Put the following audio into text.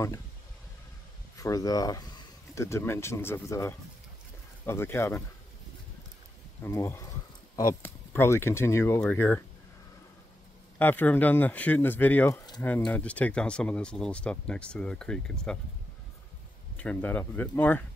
For the dimensions of the cabin, and I'll probably continue over here after I'm done shooting this video and just take down some of this little stuff next to the creek and stuff. Trim that up a bit more.